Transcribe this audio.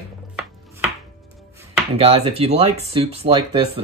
And guys, if you like soups like this that